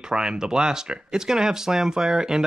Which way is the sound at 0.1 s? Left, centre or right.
Right.